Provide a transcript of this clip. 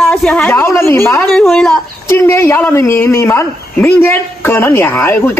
小孩饶了你们，今天饶了你们，明天可能你还会。